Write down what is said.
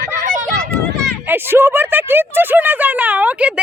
এই শুভর তো কিচ্ছু শোনা যায় না, ওকে।